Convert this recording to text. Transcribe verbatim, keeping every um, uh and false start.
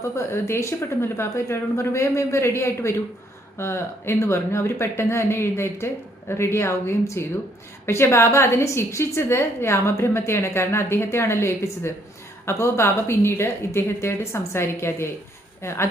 ദേഷ്യപ്പെട്ടൊന്നുമില്ല. ബാബ എല്ലാവരോടും പറഞ്ഞു, വേഗം വേഗം റെഡി ആയിട്ട് വരൂ എന്ന് പറഞ്ഞു. അവർ പെട്ടെന്ന് തന്നെ എഴുന്നേറ്റ് റെഡി ആവുകയും ചെയ്തു. പക്ഷെ ബാബ അതിനെ ശിക്ഷിച്ചത് രാമബ്രഹ്മത്തെയാണ്, കാരണം അദ്ദേഹത്തെയാണല്ലോ ഏൽപ്പിച്ചത്. അപ്പോൾ ബാബ പിന്നീട് ഇദ്ദേഹത്തോട് സംസാരിക്കാതെയായി.